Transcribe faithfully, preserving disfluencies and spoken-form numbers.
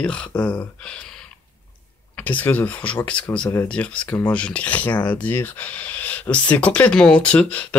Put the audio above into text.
Euh, Qu'est-ce que, franchement, qu'est-ce que vous avez à dire? Parce que moi, je n'ai rien à dire. C'est complètement honteux.